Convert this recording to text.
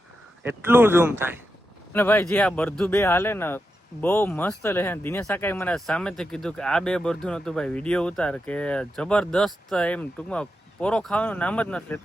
એટલું ઝૂમ થાય. અને ભાઈ, જે આ બરધું બે હાલે ને, બહુ મસ્ત લે. દિનેશ કાકાએ મને સામેથી કીધું કે આ બે બરધું નતું ભાઈ, વિડીયો ઉતાર, કે જબરદસ્ત એમ ટૂંકમાં પોરો ખાવાનું નામ જ નથી લેતા.